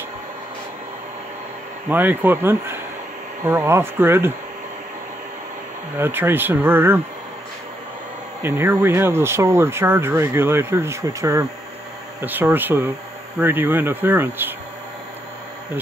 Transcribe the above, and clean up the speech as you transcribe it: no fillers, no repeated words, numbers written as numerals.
My equipment, we're off-grid, a trace inverter. And here we have the solar charge regulators, which are a source of radio interference.